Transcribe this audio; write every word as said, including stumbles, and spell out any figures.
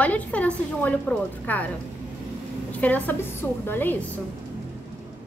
Olha a diferença de um olho pro outro, cara. A diferença absurda, olha isso.